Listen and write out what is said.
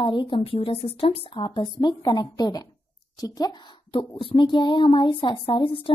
सारे computer systems आपस में कनेक्टेड हैं, ठीक है। तो उसमें क्या है, हमारे सारे सिस्टम।